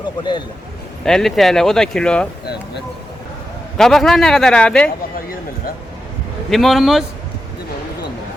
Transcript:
Brokoli 50. 50 TL, o da kilo. Evet. Kabaklar ne kadar abi? Kabaklar 20 lira. Limonumuz? Limonumuz 10 lira.